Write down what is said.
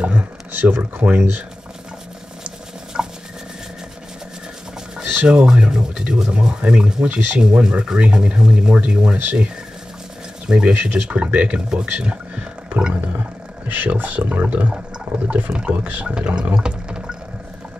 Silver coins. So I don't know what to do with them all. I mean, once you've seen one Mercury, I mean, how many more do you want to see? So maybe I should just put them back in books and put them on a shelf somewhere, all the different books. I don't know.